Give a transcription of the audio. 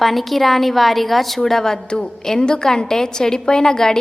పనికిరాని వారిగా చూడవద్దు. ఎందుకంటే చెడిపోయిన.